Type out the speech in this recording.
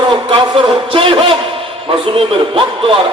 হোক, কাফের হোক, যেই হোক, মাজলুমের বদদোয়ার।